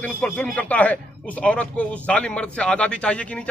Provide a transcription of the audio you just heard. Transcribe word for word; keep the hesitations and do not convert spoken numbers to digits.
दिन उस पर जुल्म करता है, उस औरत को उस जालिम मर्द से आज़ादी चाहिए कि नहीं?